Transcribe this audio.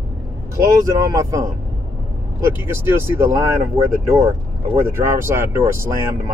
Closed it on my thumb. Look, you can still see the line of where the door, of where the driver's side door slammed.